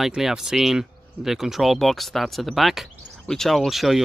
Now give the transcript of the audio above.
Likely have seen the control box that's at the back, which I will show you.